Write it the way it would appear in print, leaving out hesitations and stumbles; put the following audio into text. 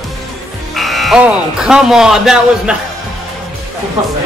Oh, come on, that was not...